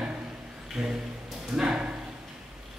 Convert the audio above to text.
Ito na.